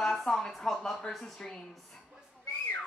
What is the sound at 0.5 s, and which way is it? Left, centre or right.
Speech, centre.